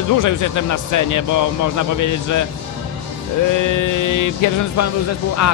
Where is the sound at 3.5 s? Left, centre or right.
Left.